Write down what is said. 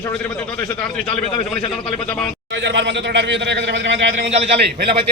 34, 38, 40, 45, 49, 48, 50, 52, 1000, 12, 15, 18, 20, 31, 32, 35, 40, 40. પેલા.